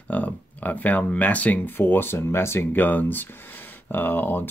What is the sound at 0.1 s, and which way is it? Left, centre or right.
Speech, centre.